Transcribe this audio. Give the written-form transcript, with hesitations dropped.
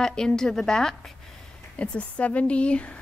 Into the back, it's a 70.